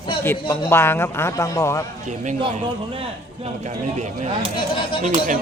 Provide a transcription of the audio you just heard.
สะกิดบางๆครับอาร์ตบางบ่อครับ เกมแม่งไว กรรมการไม่เบรกไม่อะไรไม่มีใคร